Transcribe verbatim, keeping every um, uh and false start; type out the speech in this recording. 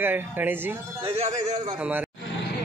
गणेश जी हमारे।